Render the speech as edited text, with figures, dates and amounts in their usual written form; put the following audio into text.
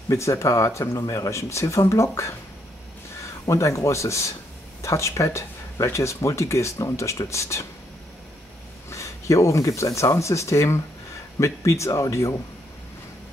Mit separatem numerischen Ziffernblock und ein großes Touchpad, welches Multigesten unterstützt. Hier oben gibt es ein Soundsystem mit Beats Audio.